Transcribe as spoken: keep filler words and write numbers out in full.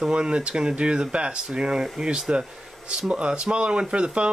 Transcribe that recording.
The one that's gonna do the best. You're gonna use the sm- uh, smaller one for the phone.